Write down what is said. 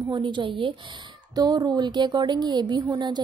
होनी चाहिए, तो रूल के अकॉर्डिंग ये भी होना चाहिए।